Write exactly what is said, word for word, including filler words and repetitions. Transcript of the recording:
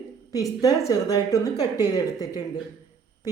പിസ്ത ചെറുതായിട്ടൊന്ന് കട്ട് ചെയ്തെടുത്തിട്ടുണ്ട്.